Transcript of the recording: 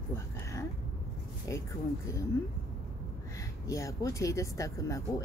구아가 엘크혼 금, 얘하고 제이더스타 금하고